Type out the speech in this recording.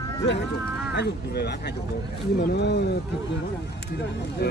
Dưới 20, 20 về bán 20 thôi. Nhưng mà nó thịt nhiều lắm.